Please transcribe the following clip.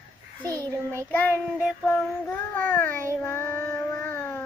சீருமை கண்டு பொங்குவாய் வா வா.